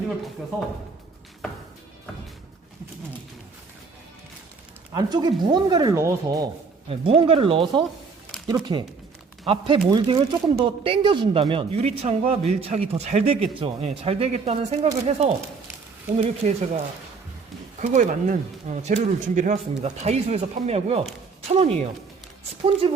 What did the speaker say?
몰딩을 벗겨서 안쪽에 무언가를 넣어서 이렇게 앞에 몰딩을 조금 더 당겨준다면 유리창과 밀착이 더 잘 되겠죠. 예, 잘 되겠다는 생각을 해서 오늘 이렇게 제가 그거에 맞는 재료를 준비를 해왔습니다. 다이소에서 판매하고요. 1,000원이에요. 스폰지.